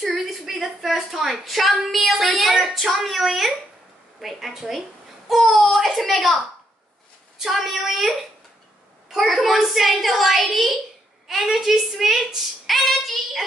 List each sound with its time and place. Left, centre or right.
0.2 s a woman's voice: centre
7.3 s a woman's voice: centre
9.1 s a woman's voice: centre